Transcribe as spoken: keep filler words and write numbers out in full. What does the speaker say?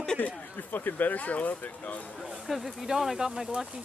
You fucking better show up. Because if you don't, I got my Glucky.